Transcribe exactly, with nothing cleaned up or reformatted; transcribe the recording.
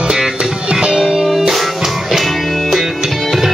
(no speech)